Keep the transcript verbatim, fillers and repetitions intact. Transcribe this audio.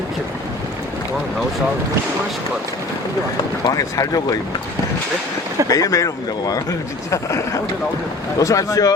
공항 나오시면 피곤하실 것 같은데. 공항에 살죠 거의 뭐. 매일매일 옵니다 공항 진짜. 조심하십시오.